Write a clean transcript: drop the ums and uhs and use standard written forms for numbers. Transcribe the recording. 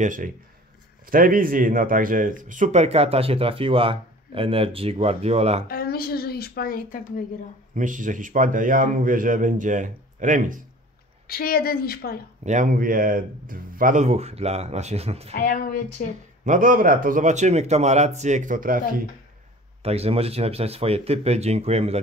Pierwszej. W telewizji, no także super karta się trafiła. Energy Guardiola. Ale myślę, że Hiszpania i tak wygra. Myśli, że Hiszpania. Ja mówię, że będzie remis. 3-1 Hiszpania. Ja mówię 2-2 dla naszej. A ja mówię 3. No dobra, to zobaczymy, kto ma rację, kto trafi. Tak. Także możecie napisać swoje typy. Dziękujemy za